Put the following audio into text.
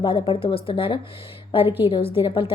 బాధపడుతూ వస్తున్నారో వారికి ఈరోజు దినఫలితాలు.